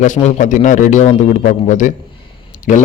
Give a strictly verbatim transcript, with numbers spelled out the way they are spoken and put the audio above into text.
Customers பார்த்தீங்கன்னா ரெடியாக வந்து வீடு பார்க்கும்போது. எல்லா.